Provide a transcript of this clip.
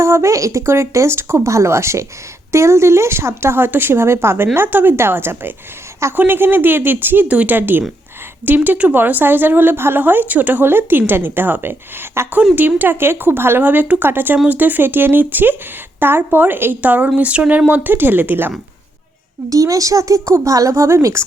হবে, এতে করে টেস্ট খুব ভালো আসে। তেল দিলে স্বাদটা হয়তো সেভাবে পাবেন না, তবে দেওয়া যাবে। এখন এখানে দিয়ে দিচ্ছি 2টা ডিম। ডিমটা একটু বড় সাইজের হলে ভালো হয়, ছোট হলে 3টা নিতে হবে। এখন ডিমটাকে খুব ভালোভাবে একটু কাঁটা চামচ দিয়ে ফেটিয়ে নিচ্ছি। তারপর এই তরল মিশ্রণের মধ্যে ঢেলে দিলাম। ডিমের সাথে খুব ভালোভাবে মিক্স।